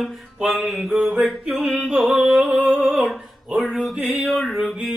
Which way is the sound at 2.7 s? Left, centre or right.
Right.